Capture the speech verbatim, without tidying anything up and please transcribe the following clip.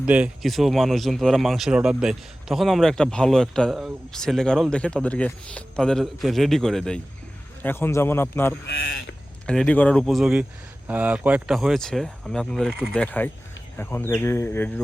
কিছু মানুষজন তারা মাংসের অর্ডার দেয়, তখন আমরা একটা ভালো একটা ছেলে গারল দেখে তাদেরকে তাদেরকে রেডি করে দেই। এখন যেমন আপনার রেডি করার উপযোগী কয়েকটা হয়েছে, আমি আপনাদের একটু দেখাই। এখন রেডি রেডি।